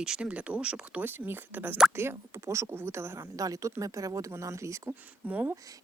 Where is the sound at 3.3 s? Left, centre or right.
Right.